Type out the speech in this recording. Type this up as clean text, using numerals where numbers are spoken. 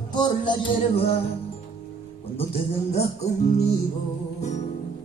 Por la hierba cuando te vengas conmigo.